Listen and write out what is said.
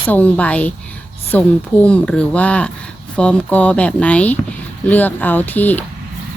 ทรงใบทรงพุ่มหรือว่าฟอร์มกอแบบไหน เลือกเอาที่